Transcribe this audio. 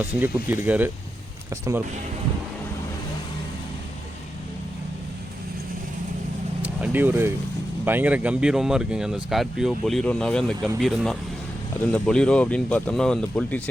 சிங்கக்குட்டி இருக்கார் கஸ்டமர். வண்டி ஒரு பயங்கர கம்பீரமாக இருக்குங்க. அந்த ஸ்கார்பியோ பொலிரோனாவே அந்த கம்பீரம் தான். அது இந்த பொலிரோ அப்படின்னு பார்த்தோம்னா அந்த பொலிட்டிஷியன்.